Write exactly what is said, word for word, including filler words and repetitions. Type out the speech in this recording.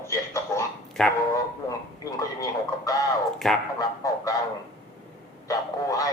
เจ็ดครับผม ครับ ตัววิ่งวิ่งก็จะมีหกกับเก้า ครับ น้ำหนักเท่ากัน จับคู่ให้